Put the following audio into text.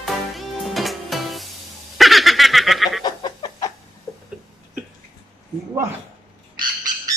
Wah.